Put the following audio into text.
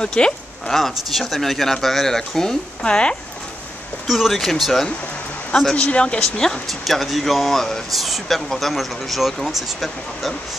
Ok. Voilà, un petit t-shirt American Apparel à la con. Ouais. Toujours du Crimson. Un petit gilet en cachemire. Un petit cardigan super confortable, moi je recommande, c'est super confortable.